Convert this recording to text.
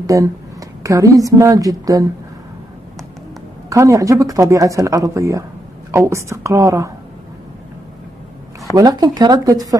جدا، كاريزما جدا، كان يعجبك طبيعته الأرضية أو استقراره، ولكن كردة فعل.